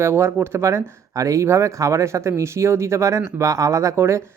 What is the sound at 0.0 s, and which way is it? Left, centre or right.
Speech, right.